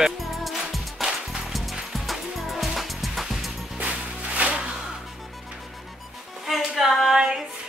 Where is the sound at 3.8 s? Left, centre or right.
Right.